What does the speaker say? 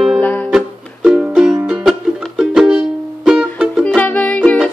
Lap. Never use.